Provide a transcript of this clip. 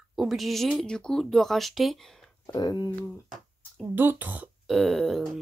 Obligé du coup de racheter d'autres.